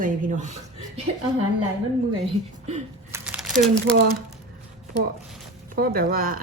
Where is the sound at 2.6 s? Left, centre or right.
Right.